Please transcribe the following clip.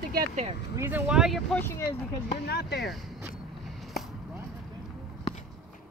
To get there. Reason why you're pushing is because you're not there.